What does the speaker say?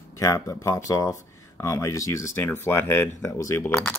cap that pops off. I just used a standard flathead that was able to